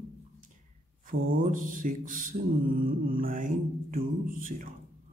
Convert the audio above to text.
46920.